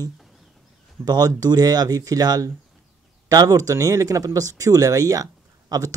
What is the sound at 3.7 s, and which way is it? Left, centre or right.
Speech, right.